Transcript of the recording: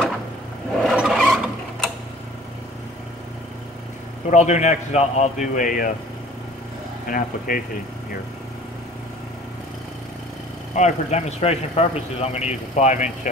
What I'll do next is I'll do an application here. All right, for demonstration purposes, I'm going to use a 5-inch